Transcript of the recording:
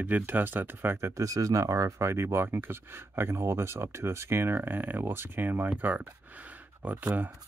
I did test that the fact that this is not RFID blocking, because I can hold this up to the scanner and it will scan my card. But